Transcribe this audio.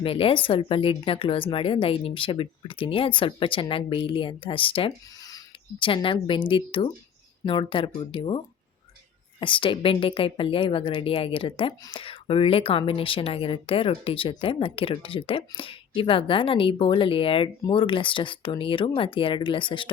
ಮೇಲೆ ಸ್ವಲ್ಪ ಲಿಡ್ನ ಕ್ಲೋಸ್ ಮಾಡಿ ಒಂದು 5 ನಿಮಿಷ ಬಿಟ್ಬಿಡ್ತೀನಿ. ಅದು ಸ್ವಲ್ಪ ಚೆನ್ನಾಗಿ ಬೇಯಲಿ ಅಂತ ಅಷ್ಟೇ. ಚೆನ್ನಾಗಿ ಬೆಂದಿತ್ತು, ನೋಡ್ತಾ ಇರ್ಬೋದು ನೀವು. ಅಷ್ಟೇ, ಬೆಂಡೆಕಾಯಿ ಪಲ್ಯ ಇವಾಗ ರೆಡಿಯಾಗಿರುತ್ತೆ. ಒಳ್ಳೆ ಕಾಂಬಿನೇಷನ್ ಆಗಿರುತ್ತೆ ರೊಟ್ಟಿ ಜೊತೆ, ಅಕ್ಕಿ ರೊಟ್ಟಿ ಜೊತೆ. ಇವಾಗ ನಾನು ಈ ಬೌಲಲ್ಲಿ 2-3 ಗ್ಲಾಸಷ್ಟು ನೀರು ಮತ್ತು 2 ಗ್ಲಾಸಷ್ಟು.